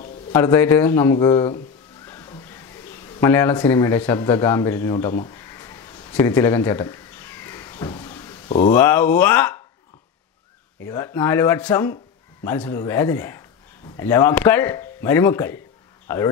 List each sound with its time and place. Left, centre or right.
0.3 s speech: centre
2.0 s music: centre
3.2 s speech: centre
10.9 s speech: centre